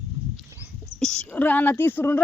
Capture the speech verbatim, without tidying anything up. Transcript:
श- रानात इसरून.